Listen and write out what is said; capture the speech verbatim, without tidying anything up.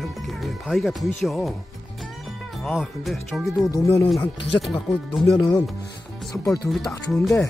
해볼게요. 예, 바위가 보이죠? 아, 근데 저기도 놓으면은 한 두세 통 갖고 놓으면은 산벌 두기 딱 좋은데.